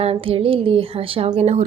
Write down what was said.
ಅಂಥೇಳಿ ಇಲ್ಲಿ ಶಾವಿಗೆನ.